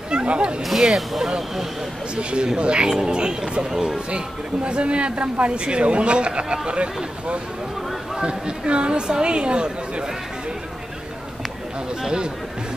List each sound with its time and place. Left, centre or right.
0.1 s speech: right
0.6 s speech: centre
2.1 s a man's voice: right
3.7 s speech: centre
4.6 s a man's voice: right
8.2 s a man's voice: right
12.0 s speech: right